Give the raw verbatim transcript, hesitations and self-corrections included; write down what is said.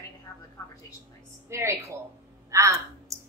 To have the conversation place. Very cool. Um,